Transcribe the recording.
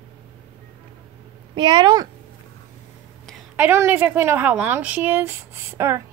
Yeah, I don't exactly know how long she is, or